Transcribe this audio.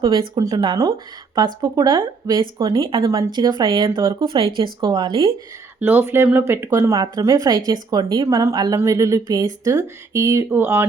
వేసుకుంటున్నాను. పసుపు కూడా వేసుకొని అది మంచిగా ఫ్రై అయ్యేంత వరకు ఫ్రై చేసుకోవాలి. లో ఫ్లేమ్లో పెట్టుకొని మాత్రమే ఫ్రై చేసుకోండి. మనం అల్లం వెల్లుల్లి పేస్ట్ ఈ.